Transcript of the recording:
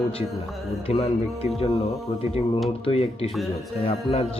উচিত না। বুদ্ধিমান ব্যক্তির জন্য প্রতিটি মুহূর্তই একটি সুযোগ। তাই আপনার।